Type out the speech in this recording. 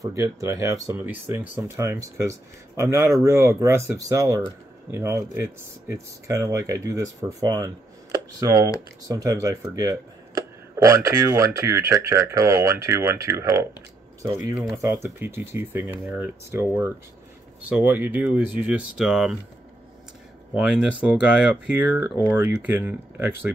Forget that I have some of these things sometimes because I'm not a real aggressive seller. You know, it's kind of like I do this for fun. So sometimes I forget. 1 2 1 2, check check, hello, 1 2 1 2, hello. So even without the PTT thing in there, it still works. So what you do is you just wind this little guy up here, or you can actually